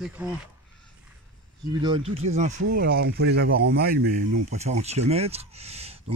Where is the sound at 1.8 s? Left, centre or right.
Centre.